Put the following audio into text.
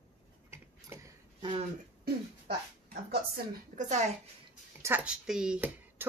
But I've got some, because I touched the